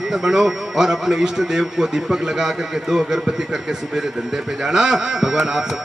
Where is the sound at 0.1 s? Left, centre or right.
Centre.